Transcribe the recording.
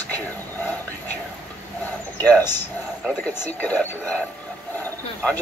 Kill, be killed. I guess. I don't think I'd sleep good after that. I'm